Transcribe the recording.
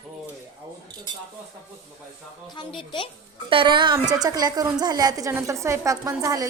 होय, अहो, तिथं 7 वाजता पोहोचलो पाहिजे, 7 वाजता. थांब देते. तर आमच्या चकल्या करून झाल्या, त्याच्यानंतर स्वयंपाक पण झालेला.